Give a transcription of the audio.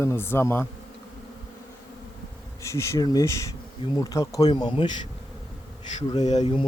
Zaman şişirmiş, yumurta koymamış. Şuraya yumurta.